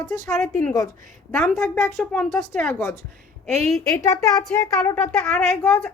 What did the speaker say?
আছে 3.5 গজ, দাম থাকবে 150 টাকা গজ। এটাতে আছে কালোটাতে 2.5 গজ।